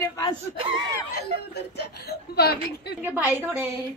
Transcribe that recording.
पास भाभी के भाई थोड़े।